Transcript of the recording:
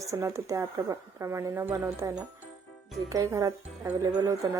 असतो ना, तर त्याप्रमाणे न बनवताय ना, जे काही घरात अवेलेबल होतं ना.